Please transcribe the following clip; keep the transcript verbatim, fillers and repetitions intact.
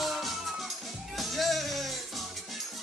Yeah.